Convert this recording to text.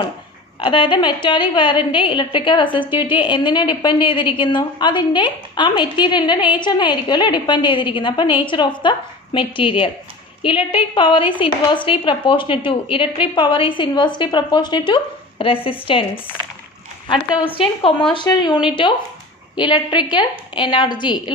അതായത് മെറ്റാലിക് വയറിന്റെ electrical resistivity എന്തിനെ ഡിപ്പെൻഡ് ചെയ്തിരിക്കുന്നു? അതിന്റെ ആ മെറ്റീരിയലിന്റെ നേച്ചറിനെ ആയിരിക്കും അല്ലേ ഡിപ്പെൻഡ് ചെയ്തിരിക്കുന്നത്. അപ്പോൾ nature of the material. Electric power is inversely proportional to, electric power is inversely proportional to resistance. അടുത്ത question, commercial unit of electrical energy.